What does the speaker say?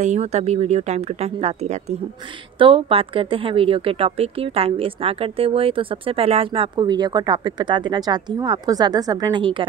रही हूँ, तभी video time to time लाती रहती हूँ। तो बात करते हैं वीडियो के टॉपिक की, टाइम वेस्ट ना करते हुए। तो सबसे पहले आज मैं आपको वीडियो का टॉपिक बता देना चाहती हूँ, आपको ज़्यादा सब्र नहीं करा।